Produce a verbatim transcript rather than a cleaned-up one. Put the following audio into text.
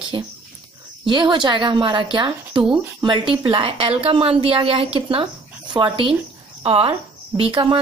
देखिए ये हो जाएगा हमारा क्या, to multiply L का मान दिया गया है कितना, फोर्टीन, और बी का मान।